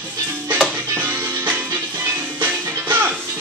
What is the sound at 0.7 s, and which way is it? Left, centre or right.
Music, right.